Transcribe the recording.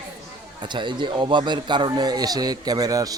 আচ্ছা, এই যে অভাবের কারণে এসে ক্যামেরার।